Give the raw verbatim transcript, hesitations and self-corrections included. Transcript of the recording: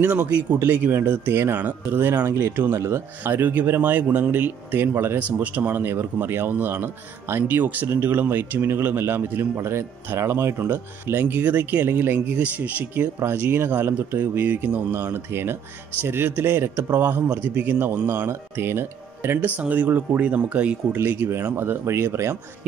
ഇനി നമുക്ക് ഈ കൂട്ടിലേക്ക് വേണ്ടത് തേനാണ്. ചെറുതേനാണെങ്കിൽ ഏറ്റവും നല്ലത്. ആരോഗ്യപരമായ ഗുണങ്ങളിൽ തേൻ വളരെ സമ്പുഷ്ടമാണെന്ന് ഏവർക്കും അറിയാവുന്നതാണ്. ആൻറ്റി ഓക്സിഡൻറ്റുകളും വൈറ്റമിനുകളും എല്ലാം ഇതിലും വളരെ ധാരാളമായിട്ടുണ്ട്. ലൈംഗികതയ്ക്ക് അല്ലെങ്കിൽ ലൈംഗിക ശേഷിക്ക് പ്രാചീന കാലം തൊട്ട് ഉപയോഗിക്കുന്ന ഒന്നാണ് തേന്. ശരീരത്തിലെ രക്തപ്രവാഹം വർദ്ധിപ്പിക്കുന്ന ഒന്നാണ് തേന്. രണ്ട് സംഗതികൾ കൂടി നമുക്ക് ഈ കൂട്ടിലേക്ക് വേണം, അത് വഴിയെ പറയാം.